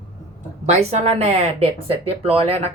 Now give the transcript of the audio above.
ใบสะระแหน่เด็ดเสร็จเรียบร้อยแล้วนะ